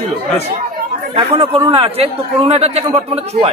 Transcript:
ছিল দেশে, এখনো করোনা আছে। তো করোনাটা হচ্ছে এখন বর্তমানে ছোঁয়ায়।